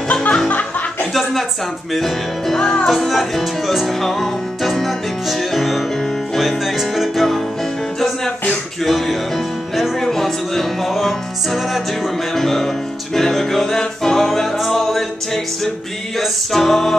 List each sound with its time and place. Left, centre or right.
0.1 s music: left
0.5 s music: left
2.0 s music: centre
2.6 s music: centre
2.9 s speech: centre
3.8 s music: centre
8.8 s music: centre
16.2 s speech: centre